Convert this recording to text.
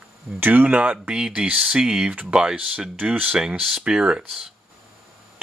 Do not be deceived by seducing spirits.